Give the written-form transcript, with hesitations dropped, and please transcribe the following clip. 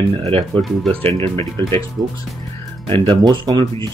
Refer to the standard medical textbooks. And the most common